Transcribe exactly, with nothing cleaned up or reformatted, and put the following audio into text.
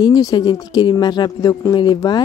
Se a gente quer ir mais rápido com ele, vai.